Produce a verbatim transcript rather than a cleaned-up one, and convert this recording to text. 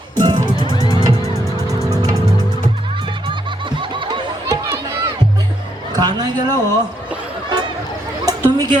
का नाही गेला हो तुम्ही?